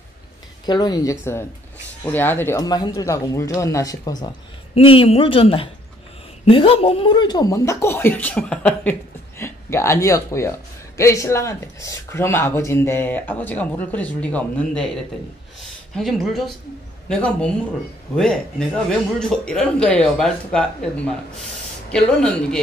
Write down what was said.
결론인즉슨 우리 아들이 엄마 힘들다고 물 주었나 싶어서 니 물 줬나? 내가 뭔 물을 줘? 뭔다고? 이렇게 말하는 게 아니었고요. 그래서 신랑한테 그러면 아버지인데 아버지가 물을 그래 줄 리가 없는데 이랬더니 당신 물 줬어? 내가 뭔 물을 왜? 내가 왜 물 줘? 이러는 거예요. 말투가. 그래서 막 결론은 이게.